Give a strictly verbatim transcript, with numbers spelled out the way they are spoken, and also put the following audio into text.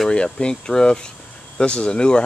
Here we have pink drifts. This is a newer